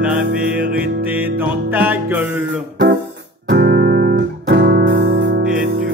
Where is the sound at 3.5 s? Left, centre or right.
Right.